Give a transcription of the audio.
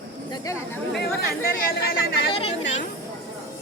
మేము అందరు కలవాలని ఆగుతున్నాం.